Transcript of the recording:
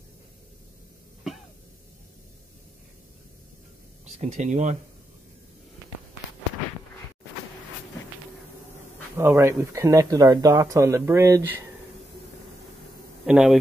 Just continue on. All right, we've connected our dots on the bridge, and now we've